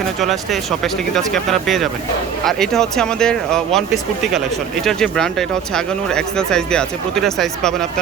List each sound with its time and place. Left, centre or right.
0.2 s speech: centre